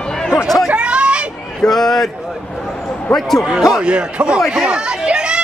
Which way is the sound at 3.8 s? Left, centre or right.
Right.